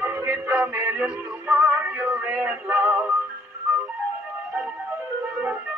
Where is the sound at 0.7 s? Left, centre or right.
Right.